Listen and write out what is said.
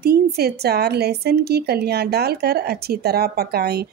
3 से 4 लहसुन की कलियां डालकर अच्छी तरह पकाएं।